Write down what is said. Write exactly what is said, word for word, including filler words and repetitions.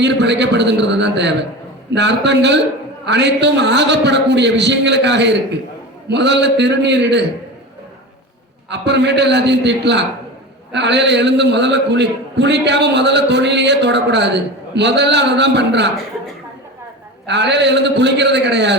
உயிர் பிழைக்கப்படுதுன்றது தான் தேவை. இந்த அர்த்தங்கள் அனைத்தும் ஆகப்படக்கூடிய விஷயங்களுக்காக இருக்கு. முதல்ல திருநீரிடு, அப்புறமேட்டு எல்லாத்தையும் திட்டலாம். காலையில எழுந்து முதல்ல குளி, குளிக்காம முதல்ல தொழிலையே தொடக்கூடாது. முதல்ல அதை தான் பண்றான். காலையில எழுந்து குளிக்கிறது கிடையாது.